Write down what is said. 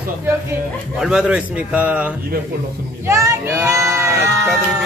여기. 얼마 들어있습니까? 200불 넣습니다. 이야, 축하드립니다.